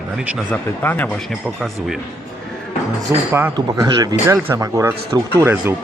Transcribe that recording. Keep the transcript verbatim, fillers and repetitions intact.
Na liczne zapytania właśnie pokazuję. Zupa, tu pokażę widelcem akurat strukturę zupy.